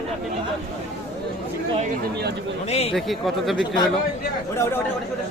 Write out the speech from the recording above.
দেখি কততে বিক্রি হলো।